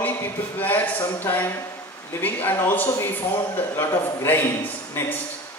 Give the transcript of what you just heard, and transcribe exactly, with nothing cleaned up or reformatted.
People were sometime living, and also we found a lot of grains. Next.